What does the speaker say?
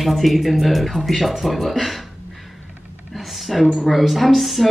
My teeth in the coffee shop toilet. That's so gross. I'm so